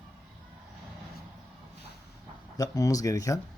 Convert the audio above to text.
Yapmamız gereken.